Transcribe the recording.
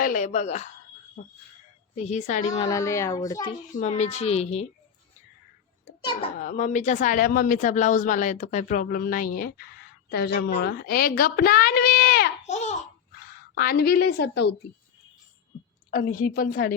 लय बघा, ही साडी मला लय आवडती. मम्मीची आहे ही. मम्मीच्या साड्या, मम्मीचा ब्लाऊज मला येतो, काही प्रॉब्लेम नाही आहे त्याच्यामुळं. ए गप ना अन्वी, अन्वी लय सतावती. आणि ही पण साडी.